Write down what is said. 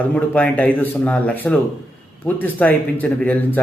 13.50 లక్షలు పూర్తిస్థాయి పింఛను చెల్లించాలి.